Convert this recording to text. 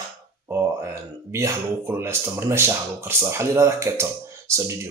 Oo biyaha lagu kululeysto, marna shaaha lagu karsada, waxaa la yirahdaa kettle. So did you